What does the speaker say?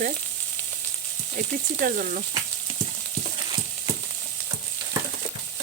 এই পিচ্ছিটার জন্য।